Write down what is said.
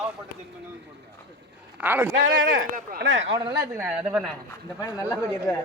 அண்ணா, அவனை நல்லா எடுத்துக்கண்ணா. அதை பண்ண இந்த பையன் நல்லா கொஞ்சம்.